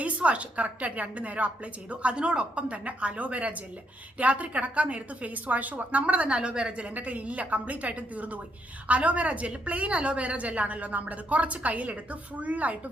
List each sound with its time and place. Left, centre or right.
0.0 s a woman's voice: right